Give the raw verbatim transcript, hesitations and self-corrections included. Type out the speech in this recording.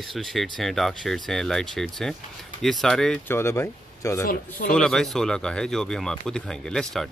Pastel shades हैं, dark shades हैं, light shades हैं। ये सारे चौदह बाई चौदह सोलह बाई सोलह का है जो अभी हम आपको दिखाएंगे। Let's start.